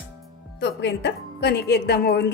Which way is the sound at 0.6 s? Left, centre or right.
Left.